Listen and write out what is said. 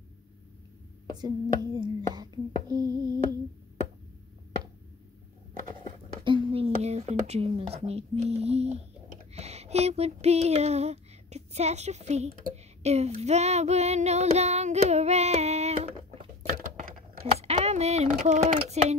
It's amazing like me. And the other dreamers need me. It would be a catastrophe if I were no longer around. 'Cause I'm an important.